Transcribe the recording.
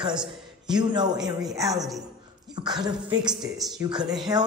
Because you know in reality, you could have fixed this. You could have held.